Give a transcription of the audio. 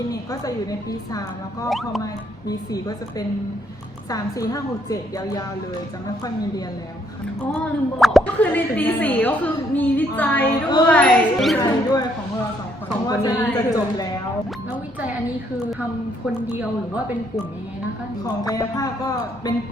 ลินิกก็จะอยู่ในปี 3 แล้วก็พอมาปี 4 ก็จะเป็น 3 4 5 6 7 ยาวๆเลย จะไม่ค่อยมีเรียนแล้วค่ะ อ๋อลืมบอก ก็คือในปี 4ก็คือมีวิจัยด้วย วิจัยด้วยของพวกเราสองคน ของคนนี้ เพราะว่าจะจบแล้ว แล้ววิจัยอันนี้คือทำคนเดียวหรือว่าเป็นกลุ่มยังไงนะคะ ของกายภาพก็เป็น